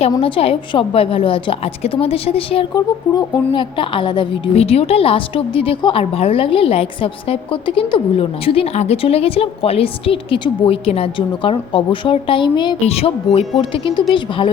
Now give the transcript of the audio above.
কেমন আছো? I hope সবাই ভালো আছো। আজকে তোমাদের সাথে শেয়ার করব পুরো অন্য একটা আলাদা ভিডিও। ভিডিওটা লাস্ট অবধি দেখো, আর ভালো লাগলে লাইক সাবস্ক্রাইব করতে কিন্তু ভুলো না। কিছুদিন আগে চলে গেছিলাম কলেজ স্ট্রিট কিছু বই কেনার জন্য, কারণ অবসর টাইমে এইসব বই পড়তে কিন্তু বেশ ভালো।